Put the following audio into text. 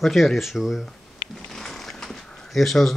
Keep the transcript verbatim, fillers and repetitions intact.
Вот я рисую. И сознаю.